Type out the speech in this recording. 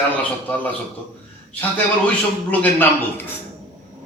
আল্লাহ সত্য আল্লাহ সত্য, সাথে আবার ওই সব লোকের নাম বলতেছে।